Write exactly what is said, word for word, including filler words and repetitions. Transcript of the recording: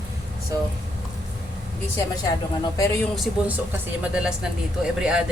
So, hindi siya masyadong ano. Pero yung si Bunso kasi madalas nandito every other.